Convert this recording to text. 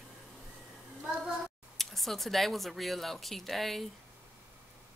So today was a real low-key day.